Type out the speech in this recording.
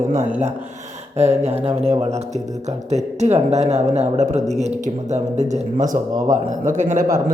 ഒന്നല്ല ഞാൻ അവനെ വളർത്തിയത്. തെറ്റ് കണ്ടാൽ അവൻ അവിടെ പ്രതികരിക്കും, അത് അവന്റെ ജന്മ സ്വഭാവമാണ് എന്നൊക്കെ ഇങ്ങനെ പറഞ്ഞ്.